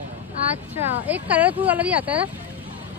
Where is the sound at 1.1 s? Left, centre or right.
Centre.